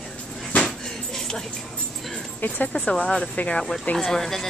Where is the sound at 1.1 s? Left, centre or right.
Centre.